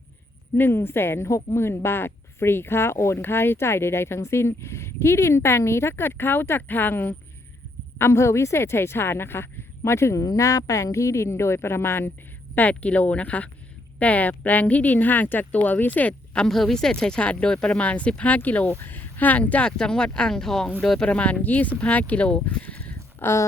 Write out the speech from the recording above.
160,000 บาท ฟรีค่าโอนค่าใช้จ่ายใด ๆ ทั้งสิ้น ที่ดินแปลงนี้ถ้าเกิดเข้าจากทาง อำเภอวิเศษชัยชาญนะคะ มาถึงหน้าแปลงที่ดินโดยประมาณ 8 กิโลนะคะ แต่แปลงที่ดินห่างจากตัววิเศษอำเภอวิเศษชัยชาญโดยประมาณ 15 กิโล ห่างจากจังหวัดอ่างทองโดยประมาณ 25 กิโล